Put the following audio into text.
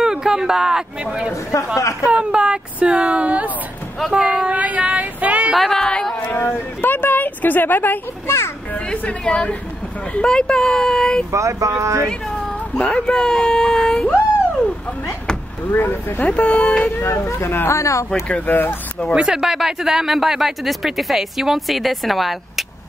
Come back. Come back soon. Okay, bye guys. Bye bye. Bye bye. Ska du säga bye bye? See you soon again. Bye bye. Bye bye. Bye bye. Really Bye bye. That was gonna I know. Quicker the slower. We said bye bye to them and bye bye to this pretty face. You won't see this in a while.